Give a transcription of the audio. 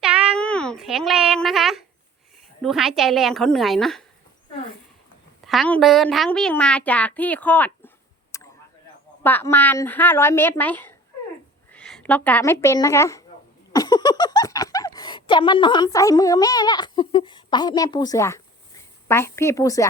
จัง แข็งแรงนะคะ ดูหายใจแรงเขาเหนื่อยนะ ทั้งเดินทั้งวิ่งมาจากที่คลอด ประมาณ500 เมตรไหม เรากะไม่เป็นนะคะ จะมานอนใส่มือแม่ละ ไปแม่ปูเสือ ไปพี่ปูเสือ